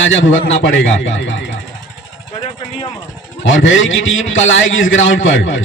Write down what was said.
भुगतना पड़ेगा। और भेड़ी की टीम कल आएगी इस ग्राउंड पर।